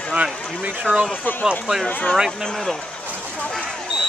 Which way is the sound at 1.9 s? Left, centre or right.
Left.